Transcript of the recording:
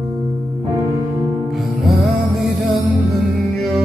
바람이 닿는.